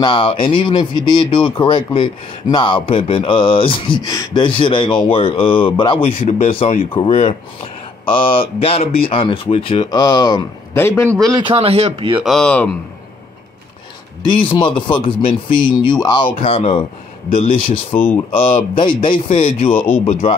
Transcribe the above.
Now, and even if you did do it correctly, nah, Pimpin, that shit ain't gonna work. But I wish you the best on your career. Gotta be honest with you. They been really trying to help you. These motherfuckers been feeding you all kind of delicious food. They fed you a Uber driver.